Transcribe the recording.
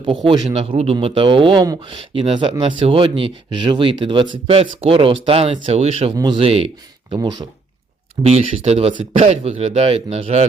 Похожі на груду металолому, і на сьогодні живий Т-25 скоро останеться лише в музеї, тому що більшість Т-25 виглядають, на жаль,